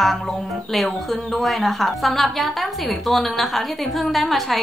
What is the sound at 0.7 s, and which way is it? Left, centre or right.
A woman's voice, centre.